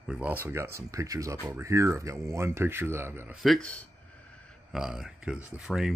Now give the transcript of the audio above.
We've also got some pictures up over here. I've got one picture that I've got to fix because the frame